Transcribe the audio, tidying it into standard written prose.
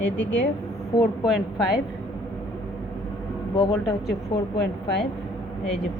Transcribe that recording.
এদিকে 4.5, বগলটা হচ্ছে 4.5, এই যে।